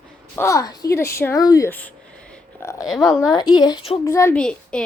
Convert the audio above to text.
Ah, iki taşıyana uyuyoruz. Vallahi iyi. Çok güzel bir.